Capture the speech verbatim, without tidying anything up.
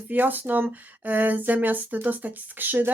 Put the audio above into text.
Wiosną e, zamiast dostać skrzydeł,